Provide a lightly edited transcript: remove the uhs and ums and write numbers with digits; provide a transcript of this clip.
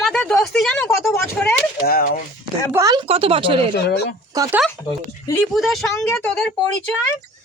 আমাদের দোস্তি জানো কত বছরের? বল কত বছরের? কত? লিপুদের সঙ্গে তোদের পরিচয়।